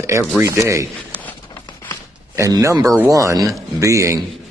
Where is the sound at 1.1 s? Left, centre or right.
Left.